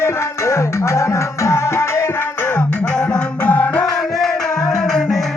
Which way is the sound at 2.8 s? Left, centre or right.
Centre.